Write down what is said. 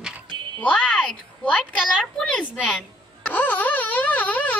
White, white color police van.